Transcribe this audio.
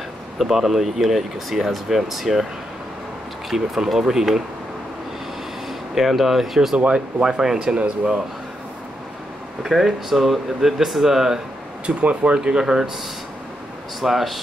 The bottom of the unit, you can see it has vents here to keep it from overheating. And here's the Wi-Fi antenna as well. Okay, so this is a 2.4 gigahertz slash